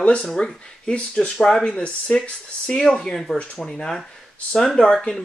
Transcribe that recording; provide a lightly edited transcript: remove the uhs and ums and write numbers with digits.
Listen, he's describing the sixth seal here in verse 29. Sun darkened,